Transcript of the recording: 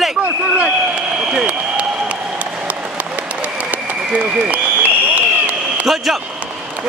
Leg. Same leg. Okay. Okay, okay. Good job.